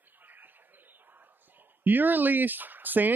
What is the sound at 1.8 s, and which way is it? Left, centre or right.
Speech, right.